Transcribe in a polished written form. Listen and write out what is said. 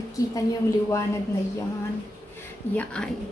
Kita niyo yung liwanag na yan. Yan.